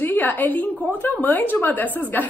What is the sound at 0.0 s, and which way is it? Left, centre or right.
A woman's voice, left.